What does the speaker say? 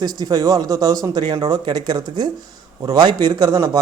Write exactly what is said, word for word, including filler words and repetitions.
Sixty ஃபைவோ அல்லது thousand three ஹண்ட்ரடோ கிடைக்கிறதுக்கு ஒரு வாய்ப்பு இருக்கிறத நான்.